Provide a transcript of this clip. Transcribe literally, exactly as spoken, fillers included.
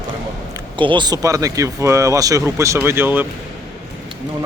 Перемогу. Кого з суперників е, вашої групи ще виділили? Ну,